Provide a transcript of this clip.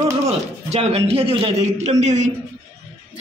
जब घंटी आती हो जाए इतनी लंबी हुई।